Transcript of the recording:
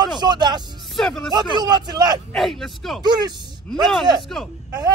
Shoulders. 7, let's go. What do you want in life? 8, let's go. Do this. 9, let's go.